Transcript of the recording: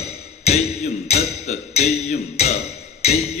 தெய்யும் தத்த தெய்யும் த தெய்யும்.